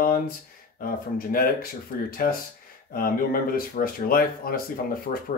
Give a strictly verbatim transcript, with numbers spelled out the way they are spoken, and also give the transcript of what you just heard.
Uh, from genetics or for your tests. Um, you'll remember this for the rest of your life. Honestly, if I'm the first person